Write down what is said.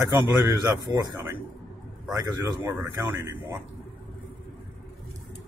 I can't believe he was that forthcoming, right? Because he doesn't work for the county anymore.